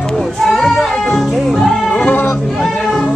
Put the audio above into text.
It would have not been game.